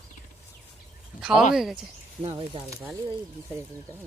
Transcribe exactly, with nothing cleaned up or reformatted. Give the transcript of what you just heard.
খাওয়া হয়ে গেছে। না, ওই জাল গালি ওই ছেড়ে দিতে।